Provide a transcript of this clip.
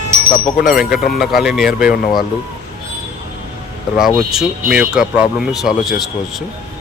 తప్పకుండా Venkataramana colony near by ఉన్న వాళ్ళు రావచ్చు, మీ యొక్క ప్రాబ్లమ్ని సాల్వ్ చేసుకోవచ్చు.